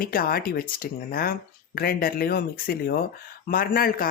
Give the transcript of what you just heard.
ஆட்டி வச்சிட்டிங்கன்னா கிரைண்டர்லேயோ மிக்சிலேயோ மறுநாள்.